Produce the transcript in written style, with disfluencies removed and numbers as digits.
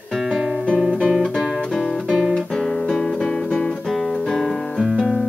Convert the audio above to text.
(no speech)